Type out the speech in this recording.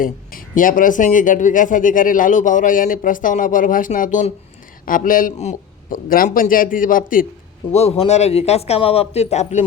या प्रसंगी गटविकास अधिकारी लालू पावरा यांनी प्रस्तावनापर भाषणातून आपल्या ग्रामपंचायतीच्या बाबतीत व होणाऱ्या विकास कामाबाबतीत आपले.